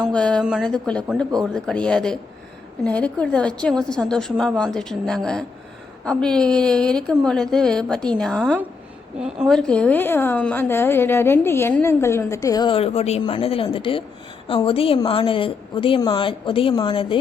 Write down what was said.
அவங்க மனதுக்குள்ளே கொண்டு போகிறது கிடையாது. நான் இருக்கிறத வச்சு அவங்க சந்தோஷமாக வாழ்ந்துட்டு இருந்தாங்க. அப்படி இருக்கும் பொழுது பார்த்திங்கன்னா அவருக்கு அந்த ரெண்டு எண்ணங்கள் வந்துட்டு அவருடைய மனதில் வந்துட்டு உதயமானது.